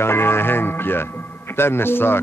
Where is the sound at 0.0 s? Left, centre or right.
Left.